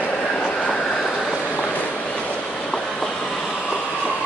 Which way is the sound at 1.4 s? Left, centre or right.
Left.